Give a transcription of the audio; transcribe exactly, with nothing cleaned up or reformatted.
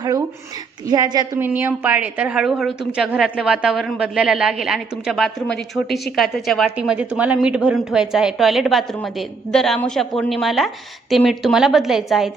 हळू ह्या ज्या तुम्ही नियम पाळले तर हळूहळू तुमच्या घरातलं वातावरण बदलायला लागेल. आणि तुमच्या बाथरूममध्ये छोटीशी काचेच्या वाटीमध्ये तुम्हाला मीठ भरून ठेवायचं आहे. टॉयलेट बाथरूममध्ये दर अमावस्या पौर्णिमाला ते मीठ तुम्हाला बदलायचं आहे.